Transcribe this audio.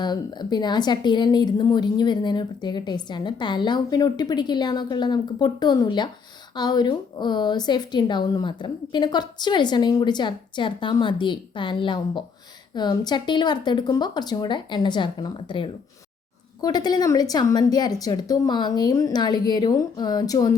പിന്നെ ആ ചട്ടിയിൽ തന്നെ ഇരുന്ന് മൊരിഞ്ഞ് വരുന്നതിന് ഒരു പ്രത്യേക ടേസ്റ്റാണ്. പാനിലാവുമ്പോൾ പിന്നെ ഒട്ടിപ്പിടിക്കില്ല എന്നൊക്കെയുള്ള നമുക്ക് പൊട്ടുമൊന്നുമില്ല, ആ ഒരു സേഫ്റ്റി ഉണ്ടാവും എന്ന് മാത്രം. പിന്നെ കുറച്ച് വെളിച്ചെണ്ണയും കൂടി ചേർത്താൽ മതി പാനിലാവുമ്പോൾ. ചട്ടിയിൽ വറുത്തെടുക്കുമ്പോൾ കുറച്ചും കൂടെ എണ്ണ ചേർക്കണം, അത്രയേ ഉള്ളൂ. കൂട്ടത്തിൽ നമ്മൾ ചമ്മന്തി അരച്ചെടുത്തു. മാങ്ങയും നാളികേരവും ചുവന്ന